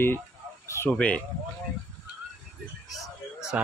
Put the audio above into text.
सुबह।